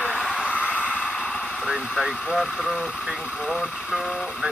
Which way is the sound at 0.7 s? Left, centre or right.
Left.